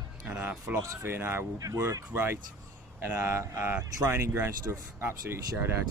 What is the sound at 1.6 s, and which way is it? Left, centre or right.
Speech, right.